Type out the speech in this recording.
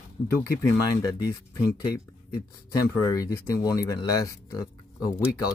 Do keep in mind that this pink tape, it's temporary. This thing won't even last a week out.